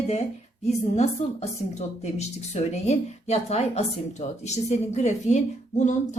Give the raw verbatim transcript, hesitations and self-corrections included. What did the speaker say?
De biz nasıl asimtot demiştik söyleyin? Yatay asimtot. İşte senin grafiğin bunun.